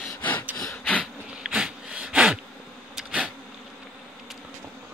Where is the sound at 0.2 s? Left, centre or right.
Left.